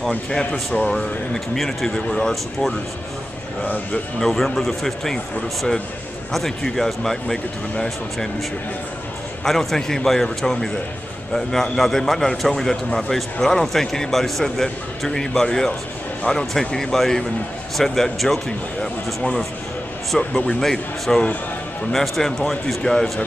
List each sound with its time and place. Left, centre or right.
0.3 s a man's voice: centre
4.2 s a man's voice: centre
9.4 s a man's voice: centre
20.2 s a man's voice: centre